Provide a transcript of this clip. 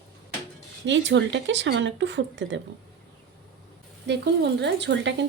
দিয়ে ঝোলটাকে সামান্য একটু ফুটতে দেব। দেখুন বন্ধুরা, ঝোলটা কিন্তু